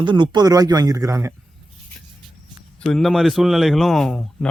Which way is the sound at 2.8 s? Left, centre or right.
Centre.